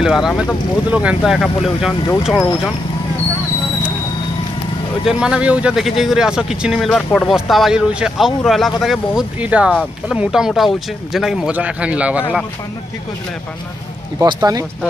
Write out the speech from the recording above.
ମିଲବାର। ଆମେ ତ ବହୁତ ଲୋକ ଏନ୍ତା ଏକା ପଲେଉଛନ୍, ଯାଉଛନ୍, ରହୁଛନ୍। ଯେନ୍ ମାନେ ବି ହଉଛେ ଦେଖି ଯାଇକରି ଆସ, କିଛି ନି ମିଲବାର, ପଟ ବସ୍ତା ବାଗି ରହୁଛେ। ଆଉ ରହେଲା କଥା କି ବହୁତ ଇଟା ବୋଲେ ମୋଟା ମୋଟା ହଉଛେ, ଯେନ୍ଟା କି ମଜା ଏଖା ନି ଲାଗବାର ହେଲା। ଠିକ୍ କରିଥିଲା ପାର୍ଟନର। ବସ୍ତା ନି?